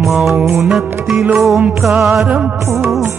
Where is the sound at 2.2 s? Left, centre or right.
Centre.